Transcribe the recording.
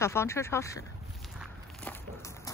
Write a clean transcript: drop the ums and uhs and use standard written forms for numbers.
小房车超市。